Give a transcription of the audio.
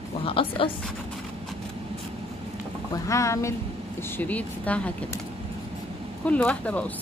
وهقصقص وهعمل الشريط بتاعها كده. كل واحدة بقص.